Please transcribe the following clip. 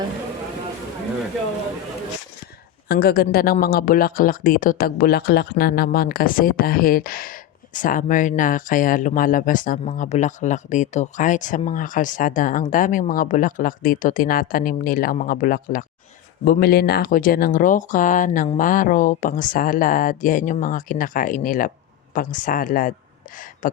Ang gaganda ng mga bulaklak dito, tagbulaklak na naman kasi dahil summer na kaya lumalabas na ang mga bulaklak dito. Kahit sa mga kalsada, ang daming mga bulaklak dito, tinatanim nila ang mga bulaklak. Bumili na ako dyan ng roka, ng maro, pang salad. Yan yung mga kinakain nila pang salad. Pag